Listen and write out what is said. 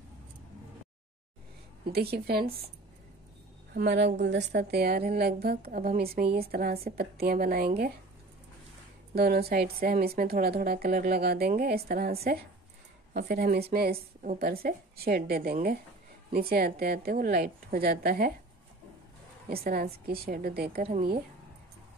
देखिए फ्रेंड्स, हमारा गुलदस्ता तैयार है लगभग। अब हम इसमें ये इस तरह से पत्तियां बनाएंगे। दोनों साइड से हम इसमें थोड़ा थोड़ा कलर लगा देंगे इस तरह से, और फिर हम इसमें इस ऊपर से शेड दे देंगे। नीचे आते आते वो लाइट हो जाता है। इस तरह की शेड देकर हम ये।